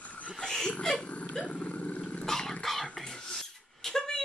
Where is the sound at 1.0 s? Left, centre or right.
Left.